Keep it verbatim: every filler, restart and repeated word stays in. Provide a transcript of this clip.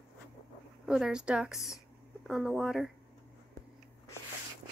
Oh, there's ducks on the water.